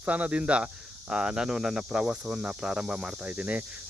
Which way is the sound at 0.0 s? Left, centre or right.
Right.